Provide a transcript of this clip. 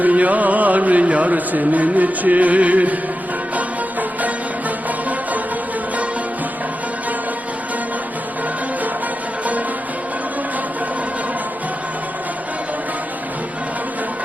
Yar yar senin için.